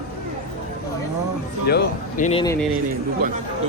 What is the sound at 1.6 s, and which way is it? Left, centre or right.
Speech, left.